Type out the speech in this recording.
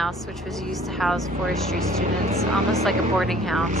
House, which was used to house forestry students, almost like a boarding house.